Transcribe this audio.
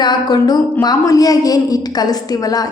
ಹಾಕ್ಕೊಂಡು ಮಾಮೂಲಿಯಾಗಿ ಏನು ಹಿಟ್ಟು ಕಲಿಸ್ತೀವಲ್ಲ.